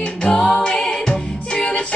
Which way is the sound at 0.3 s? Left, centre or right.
Left.